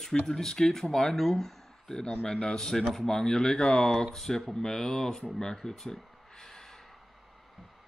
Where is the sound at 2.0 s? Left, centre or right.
Centre.